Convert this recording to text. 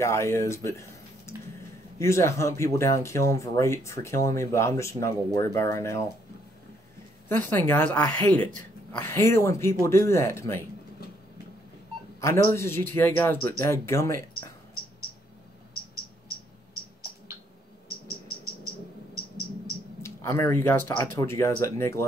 Guy is, but usually I hunt people down and kill them for killing me, but I'm just not going to worry about it right now. That's the thing, guys. I hate it. I hate it when people do that to me. I know this is GTA, guys, but dadgummit. I remember you guys, I told you guys that Nick